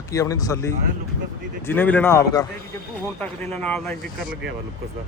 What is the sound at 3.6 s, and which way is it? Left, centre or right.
Speech, centre.